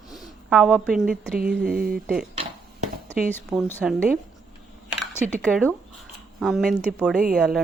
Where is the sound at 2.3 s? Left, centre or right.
Right.